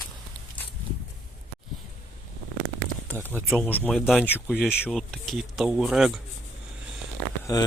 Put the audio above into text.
Так, на цьому ж майданчику є ще от такий Таурег.